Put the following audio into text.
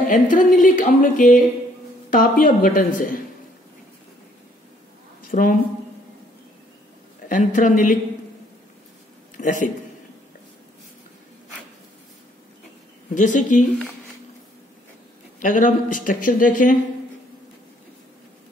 Anthranilic अम्ल के तापीय अपघटन से, from anthranilic acid, जैसे कि अगर हम स्ट्रक्चर देखें।